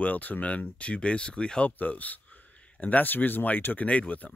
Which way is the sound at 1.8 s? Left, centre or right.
Left.